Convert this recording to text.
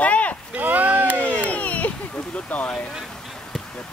ดี เดี๋ยวพี่รุดหน่อย